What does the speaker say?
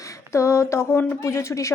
তো তখন পুজো ছুটি।